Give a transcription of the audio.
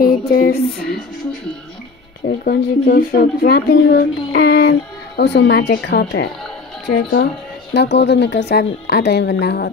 This. We're going to go for grappling hook and also magic carpet. There you go. Not golden because I don't even know how.